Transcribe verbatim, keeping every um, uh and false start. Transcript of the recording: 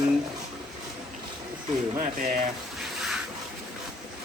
ซื้อมาแต่